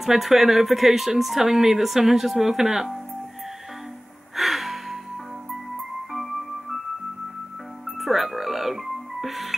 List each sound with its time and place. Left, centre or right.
0.0 s speech: centre
4.4 s music: centre
6.1 s music: centre
7.8 s music: centre